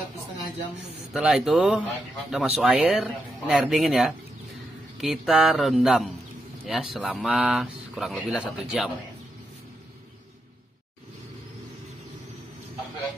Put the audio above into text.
Setengah jam. Setelah itu udah masuk air, ini air dingin ya. Kita rendam ya selama kurang lebih lah 1 jam.